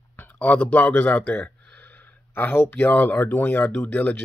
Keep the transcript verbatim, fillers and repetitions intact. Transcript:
All the bloggers out there, I hope y'all are doing y'all due diligence.